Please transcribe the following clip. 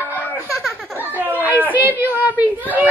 I save you, Abby.